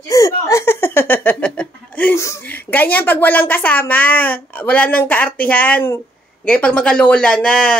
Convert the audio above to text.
Ganyan pag walang kasama, wala nang kaartihan. Ganyan pag mga lola na.